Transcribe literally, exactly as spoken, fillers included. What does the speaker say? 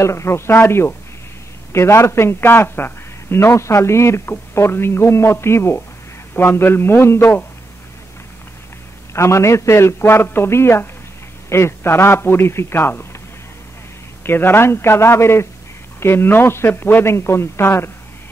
El rosario, quedarse en casa, no salir por ningún motivo. Cuando el mundo amanece el cuarto día, estará purificado. Quedarán cadáveres que no se pueden contar.